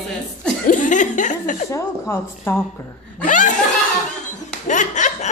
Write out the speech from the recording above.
There's a show called Stalker.